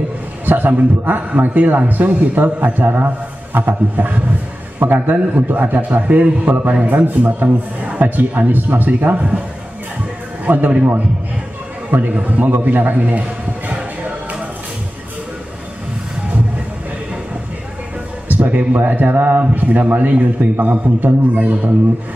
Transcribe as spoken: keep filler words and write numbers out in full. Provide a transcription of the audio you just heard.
Sak sampun doa, mangke langsung kita acara akad nikah. Mekaten untuk acara terakhir kula paringaken dumateng Haji Anis Maslika. Wonten mriki mawon. Monggo, monggo pinarak ngene. Sebagai pembawa acara, bismillah malih nyuwun pangapunten menawi wonten.